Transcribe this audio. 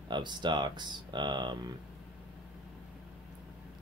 of stocks.